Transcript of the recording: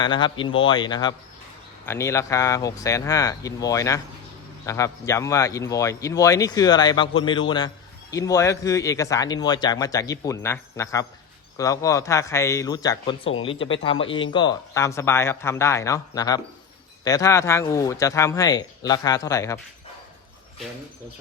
นะครับอินวอยนะครับ อันนี้ราคา 650,000อินวอยนะครับ ย้ำว่าอินวอยอินวอยนี่คืออะไรบางคนไม่รู้นะอินวอยก็คือเอกสารอินวอยมาจากญี่ปุ่นนะครับแล้วก็ถ้าใครรู้จักขนส่งหรือจะไปทำมาเองก็ตามสบายครับทำได้เนาะนะครับ แต่ถ้าทางอู่จะทำให้ราคาเท่าไหร่ครับ แสน